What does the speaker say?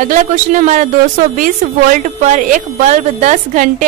अगला क्वेश्चन हमारा 220 वोल्ट पर एक बल्ब 10 घंटे।